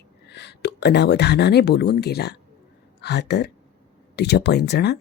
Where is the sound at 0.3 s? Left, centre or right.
Left.